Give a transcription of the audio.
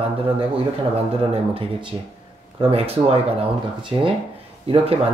만들어내고 이렇게 하나 만들어내면 되겠지. 그러면 XY가 나오니까, 그치? 이렇게.